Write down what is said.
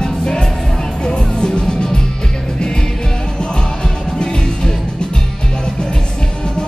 Church I go to. I got a need and I want to please it. I got a place.